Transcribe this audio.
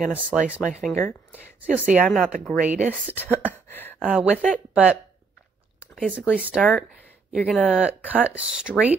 Gonna slice my finger. So you'll see I'm not the greatest with it, but basically start, you're gonna cut straight.